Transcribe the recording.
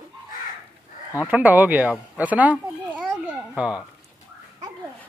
हाँ, ठंडा हो गया अब ऐसा ना। हाँ।